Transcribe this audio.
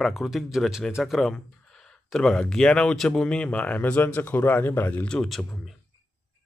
प्राकृतिक रचनेचा क्रम. तर बघा, गियाना उच्चभूमी, मग ॲमेझॉनचं खोरं आणि ब्राझीलची उच्चभूमी.